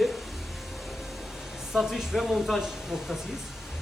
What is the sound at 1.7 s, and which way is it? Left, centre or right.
Speech, centre.